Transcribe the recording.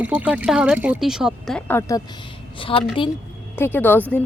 উপকারটা হবে প্রতি সপ্তাহে, অর্থাৎ 7 দিন থেকে 10 দিন।